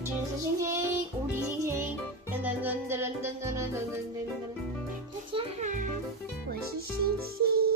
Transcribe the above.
是星星，无敌星星，噔噔噔噔噔噔噔噔噔噔噔。大家好，我是星星。